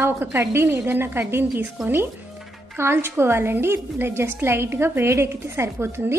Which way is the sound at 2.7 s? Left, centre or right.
Right.